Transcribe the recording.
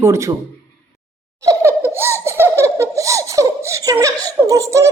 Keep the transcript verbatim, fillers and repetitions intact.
করছো? আমার দুষ্টুমি।